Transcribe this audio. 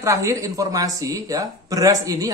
Terakhir informasi ya, beras ini.